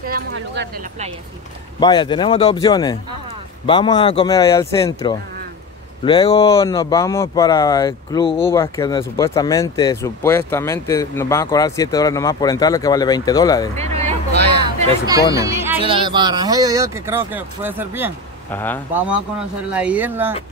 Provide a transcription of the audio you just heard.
Quedamos al lugar de la playa, sí. Vaya, tenemos dos opciones. Ajá. Vamos a comer allá al centro. Ajá. Luego nos vamos para el Club Uvas, que donde supuestamente nos van a cobrar $7 nomás por entrar, lo que vale $20. Pero se supone. Sí, la de Barajeo yo que creo que puede ser bien. Ajá. Vamos a conocer la isla.